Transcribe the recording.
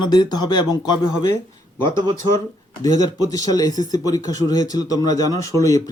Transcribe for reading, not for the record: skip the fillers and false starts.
দেরিতে হবে এবং কবে হবে? গত বছর 2025 সালে এসএসসি পরীক্ষা শুরু হয়েছিল, তোমরা জানো, 16 এপ্রিল।